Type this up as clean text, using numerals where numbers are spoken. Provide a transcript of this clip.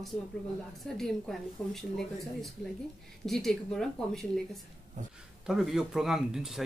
Approval भएको छ। डिएमको हामी पर्मिसन लिएको छ यसको लागि, जिटिएको पनि पर्मिसन लिएको छ। तपाईँको यो प्रोग्राम जुन चाहिँ छ।